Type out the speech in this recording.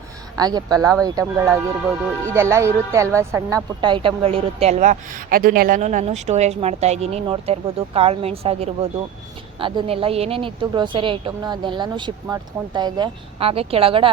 ಹಾಗೆ ಪಲಾವ್ ಐಟಮ್ಗಳಾಗಿರ್ಬೋದು, ಇದೆಲ್ಲ ಇರುತ್ತೆ ಅಲ್ವಾ, ಸಣ್ಣ ಪುಟ್ಟ ಐಟಮ್ಗಳಿರುತ್ತೆ ಅಲ್ವಾ, ಅದನ್ನೆಲ್ಲನೂ ನಾನು ಸ್ಟೋರೇಜ್ ಮಾಡ್ತಾಯಿದ್ದೀನಿ. ನೋಡ್ತಾ ಇರ್ಬೋದು, ಕಾಳು ಮೆಣಸಾಗಿರ್ಬೋದು, ಅದನ್ನೆಲ್ಲ ಏನೇನಿತ್ತು ಗ್ರೋಸರಿ ಐಟಮ್ನು ಅದನ್ನೆಲ್ಲನೂ ಶಿಫ್ಟ್ ಮಾಡ್ಕೊತಾ ಇದ್ದೆ. ಹಾಗೆ ಕೆಳಗಡೆ.